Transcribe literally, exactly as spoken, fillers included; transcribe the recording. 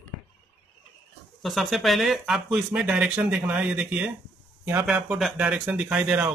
तो सबसे पहले आपको इसमें डायरेक्शन देखना है। ये देखिए यहाँ पे आपको डायरेक्शन दिखाई दे रहा होगा।